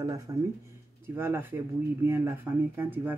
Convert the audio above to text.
La famille, tu vas la faire bouillir bien, la famille. Quand tu vas